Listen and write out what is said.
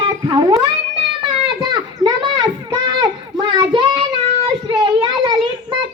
खाऊ. माझा नमस्कार. माझे नाव श्रेया ललित.